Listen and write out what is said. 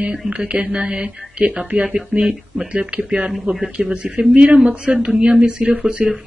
उनका कहना है कि अभी आप इतनी मतलब कि प्यार मोहब्बत के वजीफे, मेरा मकसद दुनिया में सिर्फ और सिर्फ।